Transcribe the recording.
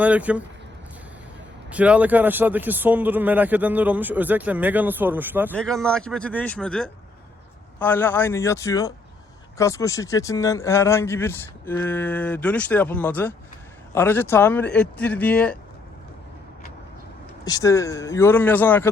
Aleyküm. Kiralık araçlardaki son durum merak edenler olmuş. Özellikle Megane'ı sormuşlar. Megane'ın akıbeti değişmedi. Hala aynı yatıyor. Kasko şirketinden herhangi bir dönüş de yapılmadı. Aracı tamir ettir diye işte yorum yazan arkadaşlar.